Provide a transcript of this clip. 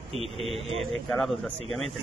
Ed è calato drasticamente.